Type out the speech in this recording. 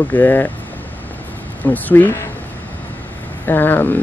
Good and sweet.